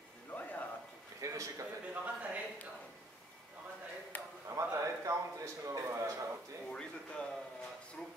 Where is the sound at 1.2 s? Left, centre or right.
Right.